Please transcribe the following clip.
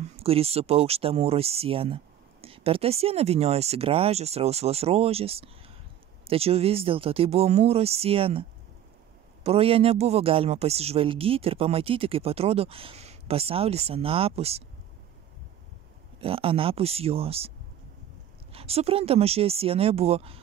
kuri supo aukšta mūro siena. Per tą sieną vyniojosi gražios rausvos rožės, tačiau vis dėlto tai buvo mūro siena. Pro ją nebuvo galima pasižvalgyti ir pamatyti, kaip atrodo pasaulis anapus jos. Suprantama, šioje sienoje buvo